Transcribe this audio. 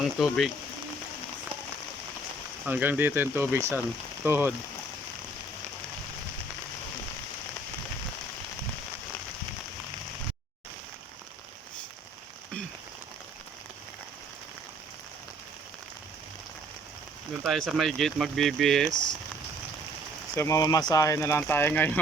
Ang tubig. Hanggang dito yung tubig sa ano, tuhod. Doon tayo sa may gate magbibihis. So mamamasahe na lang tayo ngayon.